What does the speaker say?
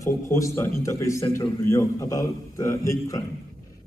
Hosted by Interfaith Center of New York about hate crime.